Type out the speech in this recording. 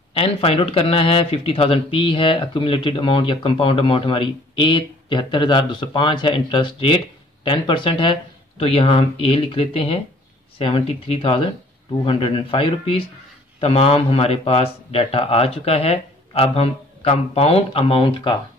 N find out करना है, 50,000 P है, अक्यूमुलेटेड अमाउंट या कंपाउंड अमाउंट हमारी A 73,205 है, इंटरेस्ट रेट 10% है, तो यहाँ हम A लिख लेते हैं 73,205 रुपीज़। तमाम हमारे पास डाटा आ चुका है। अब हम कंपाउंड अमाउंट का